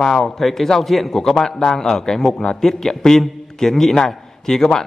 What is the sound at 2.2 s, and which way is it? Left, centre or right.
Speech, left.